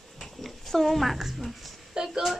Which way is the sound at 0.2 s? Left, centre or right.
Centre.